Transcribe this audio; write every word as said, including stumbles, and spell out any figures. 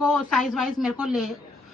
को size wise मेरे को ले।